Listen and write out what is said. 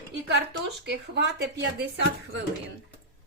І картошки хватить 50 хвилин.